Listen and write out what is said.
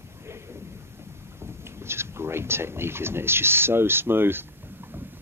It's just great technique, isn't it? It's just so smooth.